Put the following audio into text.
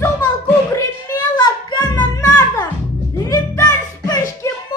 Умолку гремела канонада, летали вспышки.